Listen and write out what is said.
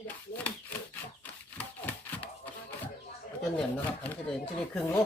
จนแน่นนะครับ มันจะได้ครึ่งโล